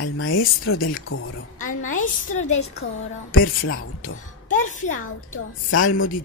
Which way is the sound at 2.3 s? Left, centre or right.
Left.